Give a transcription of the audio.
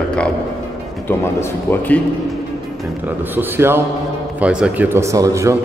Cabo e tomadas ficou aqui, entrada social, faz aqui a tua sala de jantar.